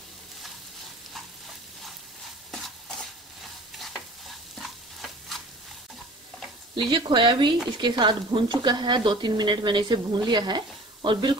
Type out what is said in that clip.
लीजिए, खोया भी इसके साथ भून चुका है। 2-3 मिनट मैंने इसे भून लिया है और बिल्कुल।